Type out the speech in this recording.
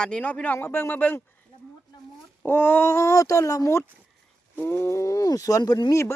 ดนี้เนาะพี่น้องมาเบิ่งมาเบิ่ง ละมุดละมุด โอ้ต้นละมุด สวนเพิ่นมีเบ